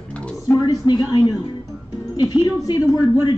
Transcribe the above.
Smartest nigga I know. If he don't say the word what a